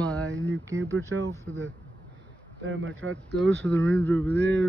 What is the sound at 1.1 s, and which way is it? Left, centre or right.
Speech, right.